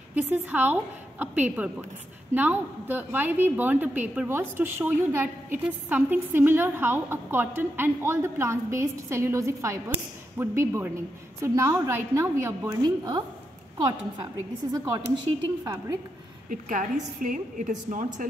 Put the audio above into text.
This is how a paper burns. Now, why we burnt a paper was to show you that it is something similar how a cotton and all the plant-based cellulosic fibers would be burning. So now, right now, we are burning a cotton fabric. This is a cotton sheeting fabric. It carries flame. It is not